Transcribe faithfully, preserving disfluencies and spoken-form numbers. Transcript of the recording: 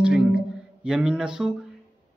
String የሚነሱ።